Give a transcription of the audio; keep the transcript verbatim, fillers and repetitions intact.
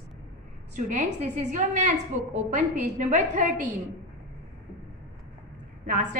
Students, this is your maths book. Open page number thirteen. Last